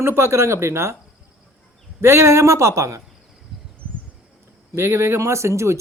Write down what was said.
பொண்ணு பார்க்குறாங்க அப்படின்னா வேக வேகமாக பார்ப்பாங்க, வேக வேகமாக செஞ்சு.